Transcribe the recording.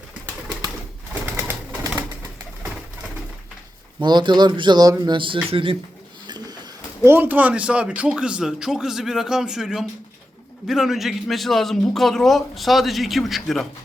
Malatyalar güzel abim, ben size söyleyeyim. 10 tanesi abi, çok hızlı. Çok hızlı bir rakam söylüyorum. Bir an önce gitmesi lazım. Bu kadro sadece 2,5 lira.